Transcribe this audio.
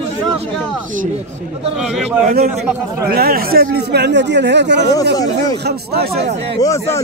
على حساب اللي تبعنا ديال هذا راه 15. وصل.